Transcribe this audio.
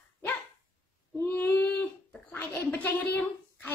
ញ៉ាអីទៅខ្លាចអីបញ្ចេញរៀង។